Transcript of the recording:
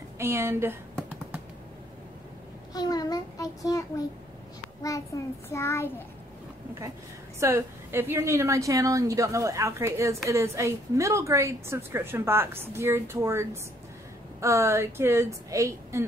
And hey Mama, I can't wait what's inside it. Okay. So if you're new to my channel and you don't know what Owlcrate is, it is a middle grade subscription box geared towards kids 8 and